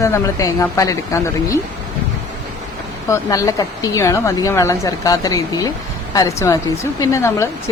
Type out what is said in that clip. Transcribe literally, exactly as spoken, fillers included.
നമ്മൾ തേങ്ങാപ്പാൽ എടുക്കാൻ തുടങ്ങി. അപ്പോൾ നല്ല കട്ടിക്ക് വേണം, അധികം വെള്ളം ചേർക്കാത്ത രീതിയിൽ അരച്ചു മാറ്റി വെച്ചു. പിന്നെ നമ്മൾ.